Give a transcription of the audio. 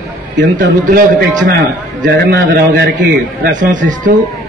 ఎంత వృద్ధిలోకి తెచ్చిన జగన్నాథరావు గారికి ప్రశంసిస్తూ.